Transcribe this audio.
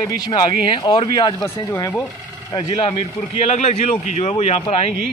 बीच में आ गई हैं और भी आज बसें जो हैं वो जिला हमीरपुर की अलग अलग जिलों की जो है वो यहाँ पर आएंगी।